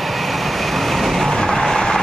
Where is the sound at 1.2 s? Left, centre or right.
Centre.